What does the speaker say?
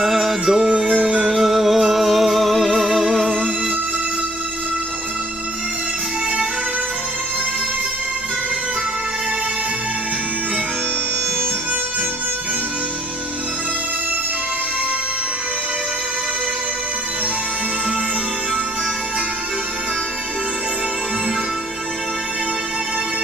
Do.